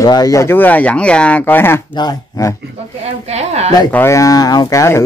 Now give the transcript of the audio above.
Rồi giờ chú dẫn ra coi ha. Rồi. Rồi. Có cái ao cá hả? Đây. Coi ao cá thử.